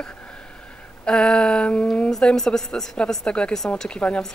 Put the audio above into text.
Zdajemy sobie sprawę z tego, jakie są oczekiwania.